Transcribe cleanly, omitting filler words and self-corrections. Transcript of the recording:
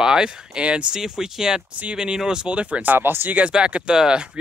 And see if we can't see any noticeable difference. I'll see you guys back at the